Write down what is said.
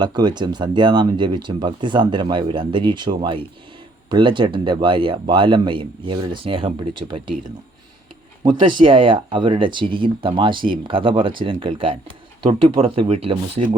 വിളക്ക് വെച്ചും സന്ധ്യാനാമം ജപിച്ചും ഭക്തിസാന്ദ്രമായ ഒരു അന്തരീക്ഷവുമായി പിള്ളച്ചേട്ടന്റെ ഭാര്യ ബാലമ്മയും ഇവരുടെ സ്നേഹം പിടിച്ചു പറ്റിയിരുന്നു. മുത്തശ്ശിയായ അവരുടെ ചിരിയും തമാശയും കഥ പറച്ചിലും കേൾക്കാൻ തൊട്ടിപ്പുറത്ത് വീട്ടിലെ മുസ്ലിം.